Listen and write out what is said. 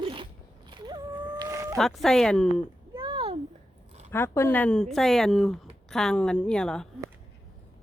ผักใส่อัน ผักเพิ่นนั่นใส่อันคางอันเอียเหรอ